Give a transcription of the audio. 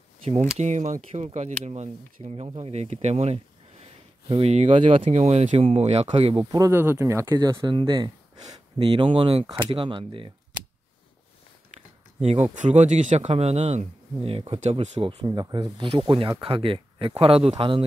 지금 몸뚱이만 키울 가지들만 지금 형성이 되어 있기 때문에, 그리고 이 가지 같은 경우에는 지금 뭐 약하게 뭐 부러져서 좀 약해졌었는데, 근데 이런 거는 가져가면 안 돼요. 이거 굵어지기 시작하면은 예, 걷잡을 수가 없습니다. 그래서 무조건 약하게 액화라도 다는.